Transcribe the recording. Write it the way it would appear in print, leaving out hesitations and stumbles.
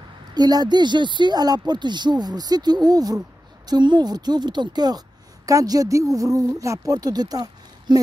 Il a dit, je suis à la porte, j'ouvre. Si tu ouvres, tu m'ouvres, tu ouvres ton cœur. Quand Dieu dit ouvre la porte de ta